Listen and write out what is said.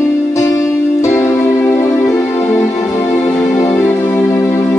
(no speech)